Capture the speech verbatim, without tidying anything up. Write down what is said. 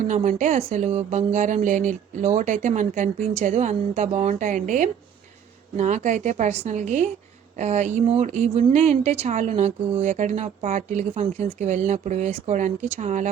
ఉన్నామంటే అసలు బంగారం లేని లోటు అయితే మనకు కనిపించదు, అంత బాగుంటాయండి. నాకైతే పర్సనల్గా ఈ మూడు ఇవి ఉన్నాయంటే చాలు నాకు ఎక్కడైనా పార్టీలకి ఫంక్షన్స్కి వెళ్ళినప్పుడు వేసుకోవడానికి చాలా.